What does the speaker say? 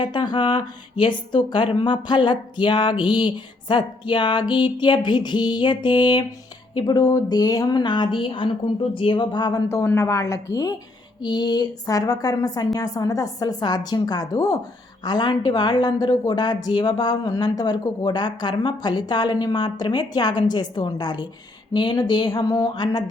యస్తు కర్మఫలత్యాగి సత్యాగీత్యభిధీయతే. ఇప్పుడు దేహం నాది అనుకుంటూ జీవభావంతో ఉన్న వాళ్ళకి ఈ సర్వకర్మ సన్యాసం అన్నది అస్సలు సాధ్యం కాదు. అలాంటి వాళ్ళందరూ కూడా జీవభావం ఉన్నంత వరకు కూడా కర్మ ఫలితాలని మాత్రమే త్యాగం చేస్తూ ఉండాలి. నేను దేహము అన్న